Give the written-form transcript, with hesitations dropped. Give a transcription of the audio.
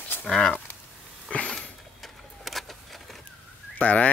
Nào. Tả.